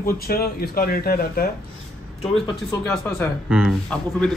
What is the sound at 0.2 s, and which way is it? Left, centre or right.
Speech, left.